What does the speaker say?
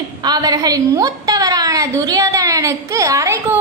அவர்களின் மூத்தவரான துரியோதனனுக்கு அறைகூவல்.